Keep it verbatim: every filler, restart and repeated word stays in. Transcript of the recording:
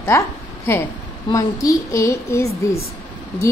है। Monkey A is this.